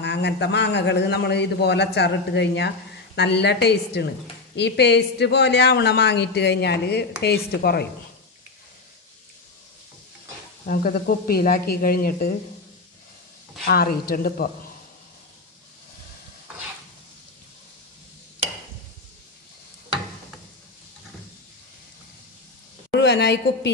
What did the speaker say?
അങ്ങനത്തെ മാങ്ങകൾ നമ്മൾ ഇതുപോലെ അച്ചാറിട്ട് കഴിഞ്ഞാൽ നല്ല ടേസ്റ്റാണ്. ഈ പേസ്റ്റ് പോലെ ആവണ മാങ്ങിയിട്ട് കഴിഞ്ഞാൽ ടേസ്റ്റ് കുറയും. നമുക്കിത് കുപ്പിയിലാക്കി കഴിഞ്ഞിട്ട് ആറിയിട്ടുണ്ട്. ഇപ്പോൾ മുഴുവനായി കുപ്പി.